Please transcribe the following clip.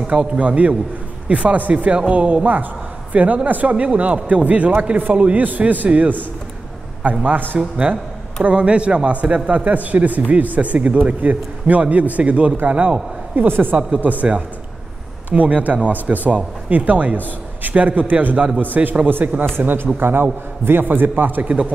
Incauto, meu amigo, e fala assim: ô Márcio, Fernando não é seu amigo não, porque tem um vídeo lá que ele falou isso, isso e isso. Aí o Márcio, né? Provavelmente, né, Márcio, você deve estar até assistindo esse vídeo, você é seguidor aqui, meu amigo, seguidor do canal, e você sabe que eu tô certo. O momento é nosso, pessoal. Então é isso. Espero que eu tenha ajudado vocês. Para você que não é assinante do canal, venha fazer parte aqui da